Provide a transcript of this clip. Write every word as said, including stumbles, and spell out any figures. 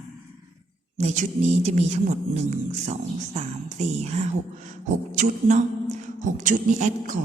ในชุดนี้จะมีทั้งหมด หนึ่ง สอง สาม สี่ ห้า หก หก ชุดเนาะหกชุดนี้แอดขอ